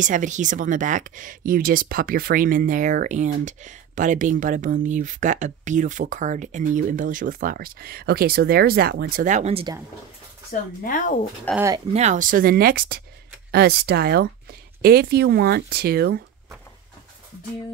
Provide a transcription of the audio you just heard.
Have adhesive on the back. You just pop your frame in there and bada bing, bada boom, you've got a beautiful card, and then you embellish it with flowers. Okay, so there's that one. So that one's done. So now, so the next style, if you want to do